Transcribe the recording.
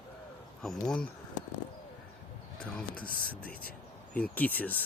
А вон там сидить. Він кіці.